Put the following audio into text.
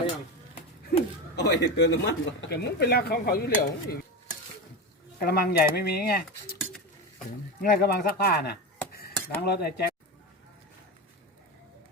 เอาไปเติมน้ำมันวะ แต่มึงไปรักของเขาอยู่แล้ว กระมังใหญ่ไม่มีไง ไงกระมังซักผ้าน่ะ ล้างรถไอ้แจ็ค